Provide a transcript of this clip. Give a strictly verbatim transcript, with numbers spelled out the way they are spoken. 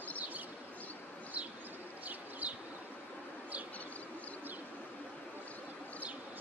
(no speech)